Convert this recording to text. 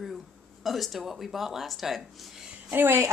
Through most of what we bought last time. Anyway,